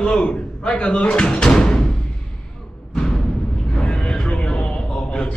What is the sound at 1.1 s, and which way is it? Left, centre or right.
Speech, left.